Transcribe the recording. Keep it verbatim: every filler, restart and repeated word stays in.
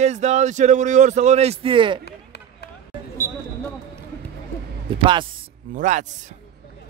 Kez daha dışarı vuruyor Salon Esti. Bir pas Murat.